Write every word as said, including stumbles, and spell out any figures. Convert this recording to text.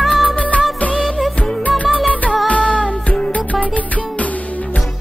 சேர்ந்து சின்ன மலர்தான் சிந்து படிக்கும்.